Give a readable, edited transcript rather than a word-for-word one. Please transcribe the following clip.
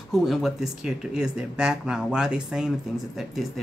Who and what this character is, their background, why are they saying the things that they're